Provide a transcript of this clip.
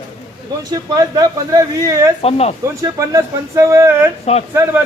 205, 10, 15, 20. 50. 250, 55. 60. 60.